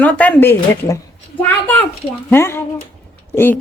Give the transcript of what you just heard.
નહોતા ને બે એટલે. જાડા થયા. હે, ઈ.